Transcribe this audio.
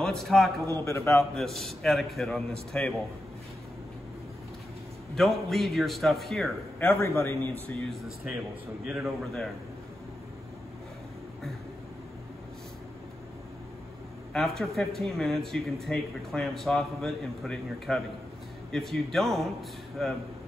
Let's talk a little bit about this etiquette on this table. Don't leave your stuff here. Everybody needs to use this table, so get it over there. After 15 minutes, you can take the clamps off of it and put it in your cubby. If you don't,